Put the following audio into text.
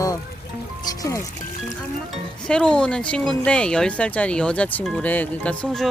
치킨 해줄게. 새로 오는 친구인데 10살짜리 여자친구래. 그러니까 승주.